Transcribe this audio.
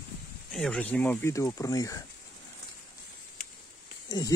Я вже знімав відео про них.